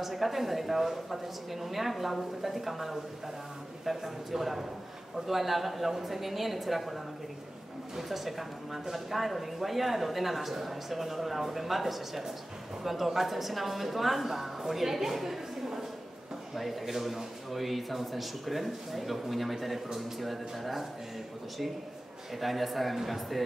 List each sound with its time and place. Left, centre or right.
0.0 s a man's voice: centre
15.1 s a sound: centre
16.5 s a man's voice: centre
22.3 s a man's voice: centre